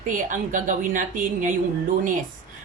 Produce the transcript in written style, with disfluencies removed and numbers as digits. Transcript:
Ang gagawin natin ngayong Lunes.